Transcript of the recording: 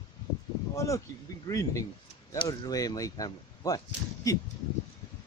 Oh look, you can be green things. Out of the way, my camera. What?